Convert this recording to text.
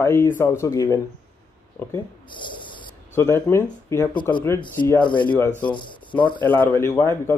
Phi is also given. Okay, so that means we have to calculate GR value also, not LR value. Why? Because